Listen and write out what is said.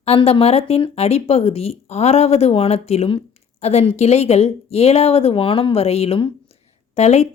அந்த மரத்தின் அடிப்பகுதி ஆறாவது வானத்திலும் அதன் கிளைகள் ஏழாவது வானம் வரையிலும் தழைத்து.